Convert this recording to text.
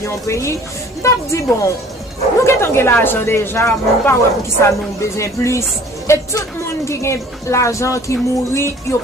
Yon peyi, m t ap di bon, nou gentan gen lajan deja, m pa wè poukisa nou bezwen plis. E tout moun ki gen lajan ki mouri, yo.